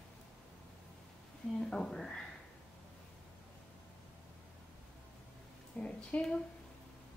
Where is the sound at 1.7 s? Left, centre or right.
Centre.